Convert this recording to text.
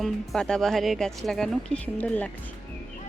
পাতাবাহারের গাছ লাগানো, কি সুন্দর লাগছে।